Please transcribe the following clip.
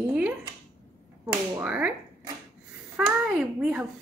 4, 5. We have